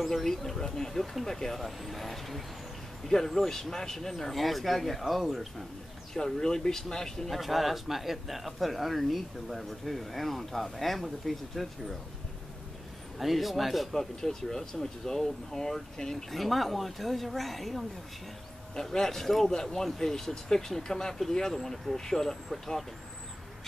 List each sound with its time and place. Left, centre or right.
0.1 s speech: centre
1.6 s speech: centre
3.1 s speech: centre
6.1 s speech: centre
7.2 s speech: centre
13.2 s speech: centre
13.9 s speech: centre
16.3 s speech: centre
18.8 s speech: centre